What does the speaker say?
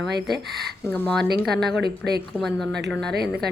అయితే ఇంకా మార్నింగ్ కన్నా కూడా ఇప్పుడే ఎక్కువ మంది ఉన్నట్లున్నారు. ఎందుకంటే.